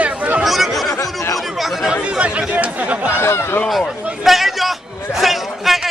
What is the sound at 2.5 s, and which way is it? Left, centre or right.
Speech, right.